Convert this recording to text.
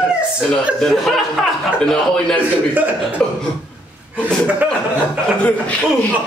Then the Holy Knight's gonna be.